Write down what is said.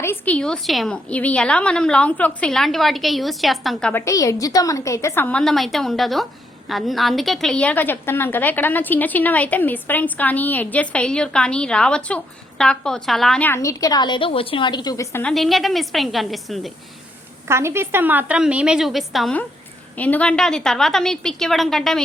శారీస్కి యూస్ చేయము. ఇవి ఎలా మనం లాంగ్ ఫ్రాక్స్ ఇలాంటి వాటికే యూస్ చేస్తాం కాబట్టి ఎడ్జ్తో మనకైతే సంబంధం అయితే ఉండదు. అందుకే క్లియర్గా చెప్తున్నాను కదా. ఎక్కడన్నా చిన్న చిన్నవి అయితే మిస్ప్రింట్స్ కానీ ఎడ్జెస్ ఫెయిల్యూర్ కానీ రావచ్చు, రాకపోవచ్చు. అలానే అన్నిటికీ రాలేదు, వచ్చిన వాటికి చూపిస్తున్నా. దీనికైతే మిస్ప్రింట్ కనిపిస్తుంది. కనిపిస్తే మాత్రం మేమే చూపిస్తాము, ఎందుకంటే అది తర్వాత మీకు పిక్ ఇవ్వడం కంటే.